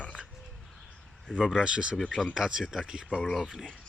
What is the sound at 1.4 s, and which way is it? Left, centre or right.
Speech, centre.